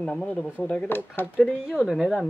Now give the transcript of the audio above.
なものでもそうだけど、買ってる以上の値段。